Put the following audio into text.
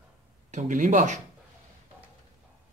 Tem alguém lá embaixo.